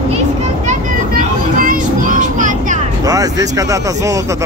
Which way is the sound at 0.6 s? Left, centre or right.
Right.